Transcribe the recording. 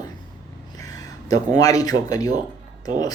તો કુંવારી છોકરીઓ તો.